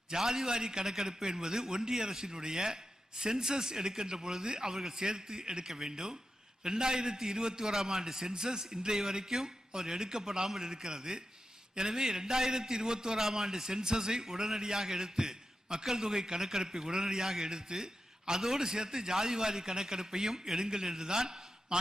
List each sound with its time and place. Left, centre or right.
0.1 s a man's voice: centre